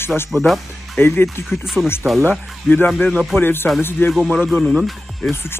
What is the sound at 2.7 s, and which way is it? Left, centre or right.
A man's voice, left.